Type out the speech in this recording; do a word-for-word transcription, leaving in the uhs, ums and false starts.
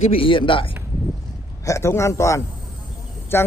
Thiết bị hiện đại, hệ thống an toàn, trang.